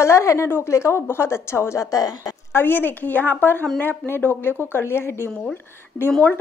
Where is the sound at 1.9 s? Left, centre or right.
Left.